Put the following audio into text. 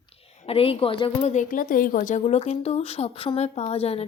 আর এই গজাগুলো দেখলে তো, এই গজাগুলো কিন্তু সব সময় পাওয়া যায় না।